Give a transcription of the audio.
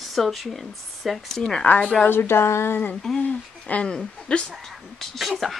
Sultry and sexy, and her eyebrows are done, and just, she's a